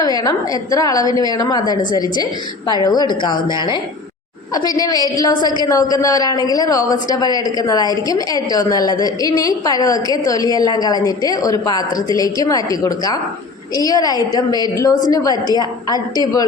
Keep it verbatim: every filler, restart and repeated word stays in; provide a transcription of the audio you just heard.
വേണം, എത്ര അളവിന് വേണം അതനുസരിച്ച് പഴവും എടുക്കാവുന്നതാണ്. പിന്നെ വെയിറ്റ് ലോസ് ഒക്കെ നോക്കുന്നവരാണെങ്കിൽ റോബസ്റ്റ പഴം എടുക്കുന്നതായിരിക്കും ഏറ്റവും നല്ലത്. ഇനി പഴമൊക്കെ തൊലിയെല്ലാം കളഞ്ഞിട്ട് ഒരു പാത്രത്തിലേക്ക് മാറ്റി കൊടുക്കാം. ഈ ഒരു ഐറ്റം വെയിറ്റ് ലോസിന് പറ്റിയ അടിപൊളി.